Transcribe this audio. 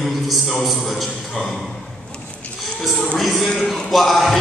For snow so that you come. It's the reason why I hate.